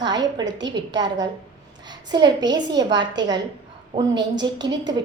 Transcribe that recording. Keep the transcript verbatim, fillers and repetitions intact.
காயப்படுத்தி விட்டார்கள். சிலர் பேசிய வார்த்தைகள் உன் நெஞ்சை கிழித்து.